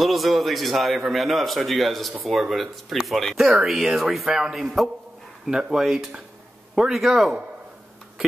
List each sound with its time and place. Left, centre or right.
0.0 s a man's voice: centre